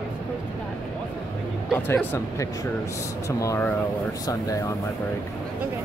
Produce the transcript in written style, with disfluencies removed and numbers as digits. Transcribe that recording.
I'll take some pictures tomorrow or Sunday on my break. Okay.